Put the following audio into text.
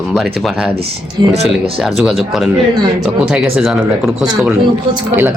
বাড়িতে পাঠায় দিছে, উনি চলে গেছে, আর যোগাযোগ করেন না, বা কোথায় গেছে জানেন না, কোনো খোঁজ খবর নেই। কোনো খোঁজ খবর। এলাকা।